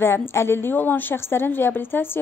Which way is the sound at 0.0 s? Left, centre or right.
Left.